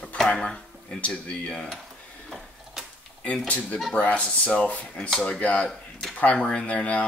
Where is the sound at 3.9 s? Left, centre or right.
Left.